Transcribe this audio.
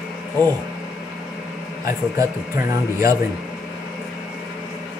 Oh, I forgot to turn on the oven.